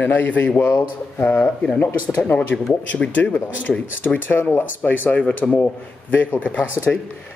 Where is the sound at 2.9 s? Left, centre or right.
Left.